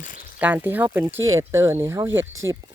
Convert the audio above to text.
การที่เฮาเป็นครีเอเตอร์นี่ เฮาเฮ็ดคลิป